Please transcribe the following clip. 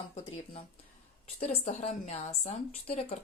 Нам потрібно 400 г м'яса, 4